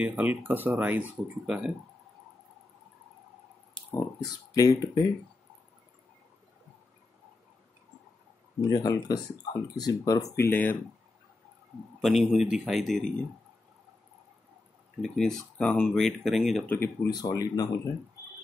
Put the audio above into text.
ये हल्का सा राइज हो चुका है और इस प्लेट पे मुझे हल्की सी बर्फ़ की लेयर बनी हुई दिखाई दे रही है, लेकिन इसका हम वेट करेंगे जब तक ये पूरी सॉलिड ना हो जाए।